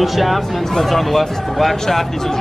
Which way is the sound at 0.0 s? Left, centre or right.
Centre.